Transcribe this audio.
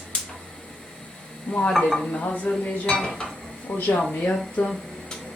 Muhallebimi hazırlayacağım. Ocağımı yaktım.